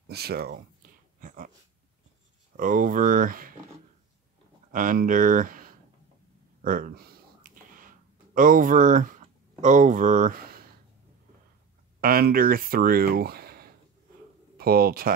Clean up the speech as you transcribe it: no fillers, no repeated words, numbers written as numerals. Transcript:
So over, under, or over, over, under, through, pull tight.